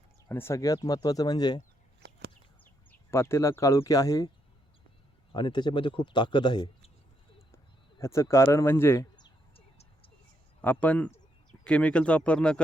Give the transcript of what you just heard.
आणि सगळ्यात महत्त्वाचं म्हणजे पातीला काळोखी आहे आणि त्याच्यामध्ये खूप ताकद आहे. ह्याचं कारण म्हणजे आपण केमिकलचा वापर न.